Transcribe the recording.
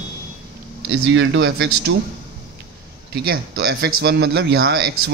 Is equal to fx2, ठीक है। तो fx1 मतलब यहाँ x1।